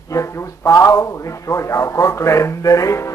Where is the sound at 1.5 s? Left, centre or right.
Left.